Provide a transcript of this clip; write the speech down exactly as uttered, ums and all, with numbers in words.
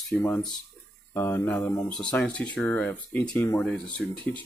Few months. Uh, now that I'm almost a science teacher, I have eighteen more days of student teaching.